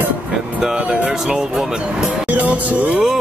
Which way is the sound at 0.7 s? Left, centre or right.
Centre.